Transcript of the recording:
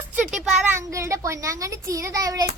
ചുട്ടിപ്പാറ അങ്കിളുടെ പൊന്നാങ്കണ്ണി ചീര ഇവിടെ.